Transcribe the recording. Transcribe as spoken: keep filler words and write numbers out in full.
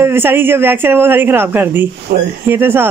सारी जो वैक्स है वो सारी ख़राब कर दी। ये तो।